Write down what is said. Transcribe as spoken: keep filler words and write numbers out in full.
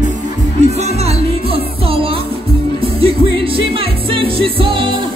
The family go sour. The queen, she might sing she soul.